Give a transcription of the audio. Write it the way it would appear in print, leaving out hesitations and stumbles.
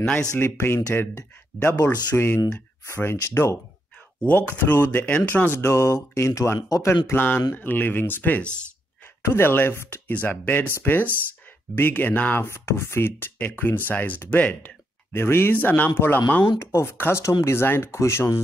Nicely painted double swing French door. Walk through the entrance door into an open plan living space. To the left is a bed space big enough to fit a queen-sized bed. There is an ample amount of custom-designed cushions.